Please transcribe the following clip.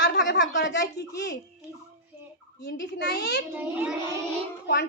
চার ভাগে ভাগ করা যায়, কি কি? ইনডিফিনাইট।